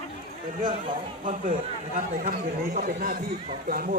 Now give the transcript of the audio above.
เป็นเรื่องของคอนเสิร์ตนะครับในค่ำคืนนี้ก็เป็นหน้าที่ของปราโมท